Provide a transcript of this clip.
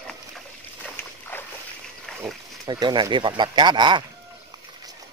Cái chỗ này đi vật đặt cá đã.